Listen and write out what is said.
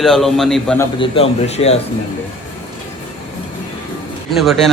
Money పని అప్ప చెప్పి ఆమె బ్రష్ చేస్తుందండి. చట్నీ పట్టేనా?